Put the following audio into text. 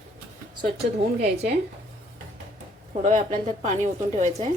स्वच्छ धुवून घ्यायचे. थोडा वेळ आपल्याला त्यात पाणी ओतून ठेवायचं आहे.